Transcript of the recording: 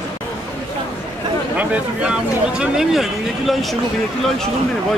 من بهتون می‌گم همون موقع چرا نمیاید؟ اون یکی line شلوغ، یکی line شلوغ می‌ره.